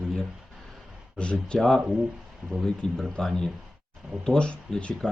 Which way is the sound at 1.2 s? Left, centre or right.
Centre.